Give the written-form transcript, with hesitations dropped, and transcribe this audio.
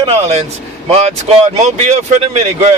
Islands. Mod Squad Mobile for the mini.